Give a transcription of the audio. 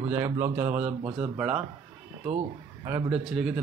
हो जाएगा ब्लॉग ज़्यादा बहुत ज़्यादा बड़ा। तो अगर वीडियो अच्छी लगी तो।